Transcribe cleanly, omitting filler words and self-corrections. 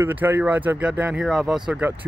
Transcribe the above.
The Tellurides I've got down here, I've also got two